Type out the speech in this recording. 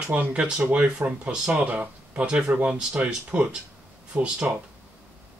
One gets away from Posada but everyone stays put.